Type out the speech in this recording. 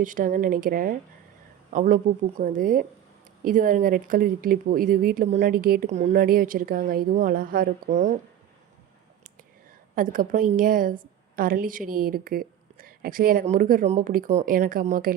வச்சுட்டாங்கன்னு நினைக்கிறேன். அவ்வளோ பூ பூக்கும் அது. இது பாருங்க, ரெட் கலர் இட்லி பூ. இது வீட்டில் முன்னாடி கேட்டுக்கு முன்னாடியே வச்சுருக்காங்க. இதுவும் அழகாக இருக்கும். அதுக்கப்புறம் இங்கே அரளி செடி இருக்குது. ஆக்சுவலி எனக்கு முருகர் ரொம்ப பிடிக்கும். எனக்கு அம்மாவுக்கு.